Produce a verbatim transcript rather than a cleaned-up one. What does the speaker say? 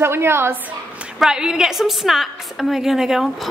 That one yours? Right, we're gonna get some snacks and we're gonna go and